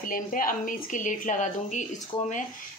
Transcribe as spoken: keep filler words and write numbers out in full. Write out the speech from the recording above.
Flame पे। अब मैं इसकी लिड लगा दूंगी। इसको मैं।